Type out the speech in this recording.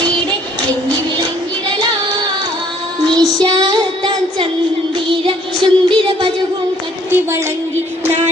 ലങ്കി വിളങ്ങിടലാ. നിശാതാൻ ചന്ദിര സുന്ദര ഭജവും കത്തി വളങ്കി.